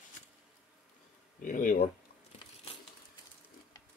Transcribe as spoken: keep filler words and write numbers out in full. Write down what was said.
There they are.